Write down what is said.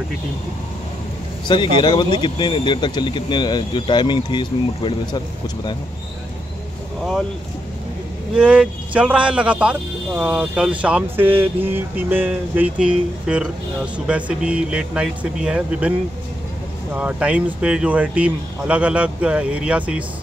Team की। Sir, ये घेराबंदी कितने देर तक चली, कितने जो टाइमिंग थी इसमें मुठभेड़ में, सर कुछ बताएं? और ये चल रहा है लगातार। कल शाम से भी टीमें गई थी, फिर सुबह से भी, लेट नाइट से भी है। विभिन्न टाइम्स पे जो है टीम अलग अलग एरिया से इस।